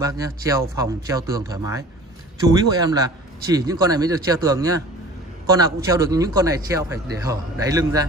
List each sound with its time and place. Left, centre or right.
0.0 s a man's voice: centre